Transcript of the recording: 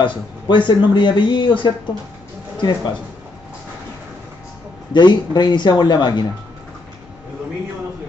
Espacio. Puede ser nombre y apellido, ¿cierto? Sin espacio. Y ahí reiniciamos la máquina. El dominio no se.